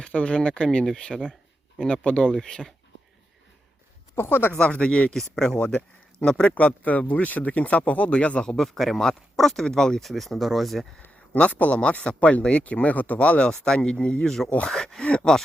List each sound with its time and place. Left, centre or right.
0.0 s speech: left
2.3 s speech: centre
4.1 s speech: left
4.5 s speech: left
5.1 s speech: centre
5.5 s speech: left
6.4 s speech: left
8.4 s speech: centre
10.1 s speech: centre
11.3 s speech: left
14.3 s speech: centre
15.0 s a sound: left